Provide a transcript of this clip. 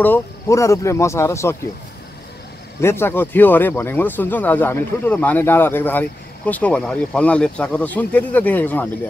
पूर्ण रूपले मसाएर सकियो। लेप्चाको थियो अरे भनेको मात्रै सुन्छौँ। आज हामीले ठुल्ठुलो माने डाँडा देख्दाखेरि कसको भन्दाखेरि फल्ना लेप्चाको त सुन त्यति त देखेको छौँ हामीले।